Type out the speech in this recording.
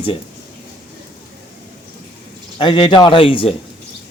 এই যে এটা আঠা হয়ে গেছে।